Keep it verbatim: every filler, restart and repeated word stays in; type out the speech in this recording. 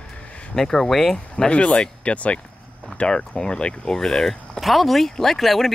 Make our way. What if it like gets like dark when we're like over there? Probably, likely. I wouldn't be.